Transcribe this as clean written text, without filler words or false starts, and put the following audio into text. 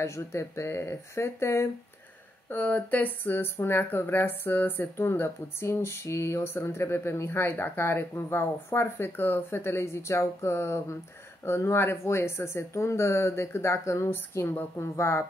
Ajute pe fete. Tess spunea că vrea să se tundă puțin și o să-l întrebe pe Mihai dacă are cumva o foarfecă. Fetele îi ziceau că nu are voie să se tundă decât dacă nu schimbă cumva.